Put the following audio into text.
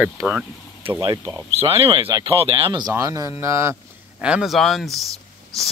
I burnt the light bulb. So anyways, I called Amazon, and Amazon's